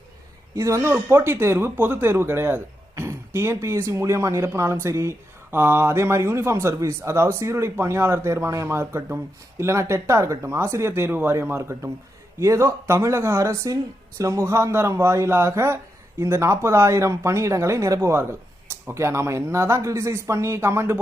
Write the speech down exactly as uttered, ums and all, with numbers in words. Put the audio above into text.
இது வந்து ஒரு போட்டித் தேர்வு, பொது தேர்வு கிடையாது. டிஎன்பிஎஸ்சி மூலியமாக நிரப்பினாலும் சரி, ஆஹ் அதே மாதிரி யூனிஃபார்ம் சர்வீஸ், அதாவது சீருடை பணியாளர் தேர்வாணையமாக இருக்கட்டும், இல்லைன்னா டெட்டா இருக்கட்டும், ஆசிரியர் தேர்வு வாரியமாக இருக்கட்டும், ஏதோ தமிழக அரசின் சில முகாந்தரம் வாயிலாக இந்த நாற்பதாயிரம் பணியிடங்களை நிரப்புவார்கள். ஓகே, நாம என்னதான் கிரிட்டிசைஸ் பண்ணி கமெண்ட்.